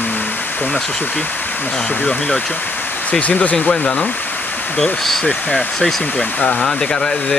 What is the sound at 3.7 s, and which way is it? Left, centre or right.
Speech, left.